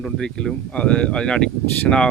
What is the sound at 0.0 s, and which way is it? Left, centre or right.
Speech, centre.